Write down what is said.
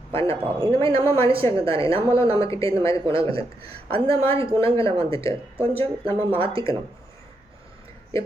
பண்ண பாவம். இந்த மாதிரி நம்ம மனுஷங்க தானே, நம்மளும் நம்மக்கிட்ட இந்த மாதிரி குணங்கள் இருக்குது. அந்த மாதிரி குணங்களை வந்துட்டு கொஞ்சம் நம்ம மாற்றிக்கணும்.